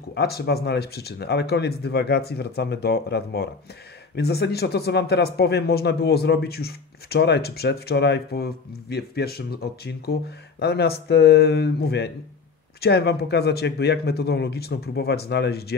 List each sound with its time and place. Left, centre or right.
0.1 s speech: left